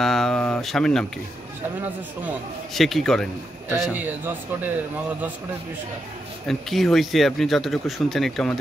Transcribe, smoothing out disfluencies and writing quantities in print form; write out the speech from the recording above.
স্বামীর নাম কি? স্বামীর আছে সুমন। সে কি করেন? জজকোর্টের, মাগুরা জজকোর্টের পেশকার। কি হয়েছে আপনি যতটুকু শুনছেন একটু আমাদের।